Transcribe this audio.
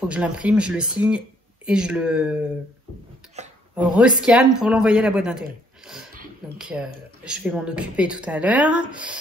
Faut que je l'imprime, je le signe et je le rescanne pour l'envoyer à la boîte d'intérim. Donc, je vais m'en occuper tout à l'heure.